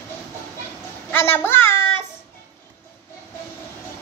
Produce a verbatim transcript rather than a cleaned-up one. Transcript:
Enam belas.